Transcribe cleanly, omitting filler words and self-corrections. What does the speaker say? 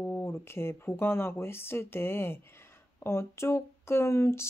이렇게 보관하고 했을 때 조금.